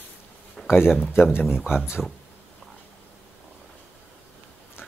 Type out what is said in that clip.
ก็ย่อมจะมีความสุข